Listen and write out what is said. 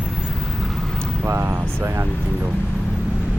ว้าว สวยงามจริงๆดู